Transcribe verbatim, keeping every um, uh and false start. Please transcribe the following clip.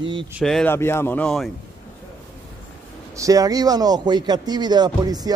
Ce l'abbiamo noi. Se arrivano quei cattivi della polizia.